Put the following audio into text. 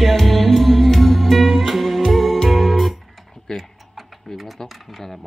Ok, vì quá tốt, chúng ta là.